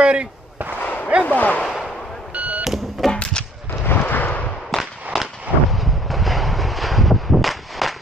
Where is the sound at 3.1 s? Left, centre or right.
Centre.